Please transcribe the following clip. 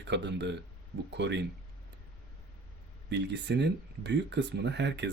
Kadındı bu Corinne. Bilgisinin büyük kısmını herkese.